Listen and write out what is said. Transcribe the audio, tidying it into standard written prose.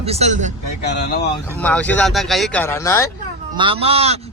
पिसल दे. काय करा ना मावशी. मावशीच आता काही करा नाही मामा.